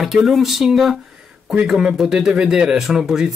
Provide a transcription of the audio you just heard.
Marchio Lumsing, qui come potete vedere sono posizionati.